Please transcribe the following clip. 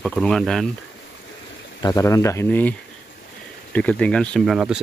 Pegunungan dan dataran rendah ini di ketinggian 900